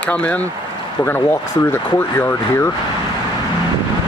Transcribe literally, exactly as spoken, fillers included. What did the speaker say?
Come in, we're gonna walk through the courtyard here.